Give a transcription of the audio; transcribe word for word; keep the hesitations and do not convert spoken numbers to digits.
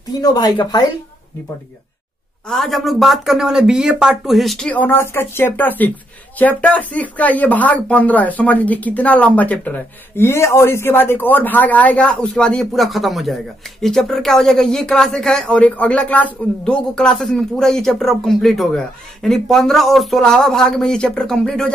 तीनों भाई का फाइल निपट गया। आज हम लोग बात करने वाले B A part two history honours का chapter six. Chapter six का ये भाग पंद्रह है, समझ लीजिए कितना लंबा चैप्टर है ये। और इसके बाद एक और भाग आएगा, उसके बाद ये पूरा खत्म हो जाएगा। ये चैप्टर क्या हो जाएगा, ये क्लास एक है और एक अगला क्लास, दो को क्लासेस में पूरा ये चैप्टर अब कंप्लीट हो गया, यानी पंद्रह और सोलहवां भाग में ये चैप्टर कंप्लीट हो जाएगा।